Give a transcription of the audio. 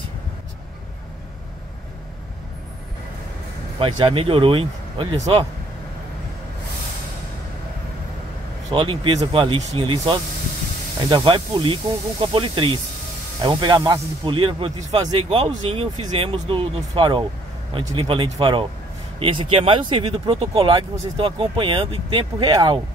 Mas já melhorou, hein? Olha só. Só a limpeza com a lixinha ali, só ainda vai polir com a politriz. Aí vamos pegar a massa de polir, a politriz, fazer igualzinho fizemos no farol. A gente limpa a lente de farol. Esse aqui é mais um serviço protocolar que vocês estão acompanhando em tempo real.